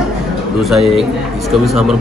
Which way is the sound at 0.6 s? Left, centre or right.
Centre.